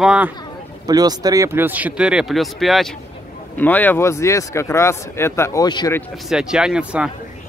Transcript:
2, плюс 3, плюс 4, плюс 5. Но и вот здесь как раз эта очередь вся тянется.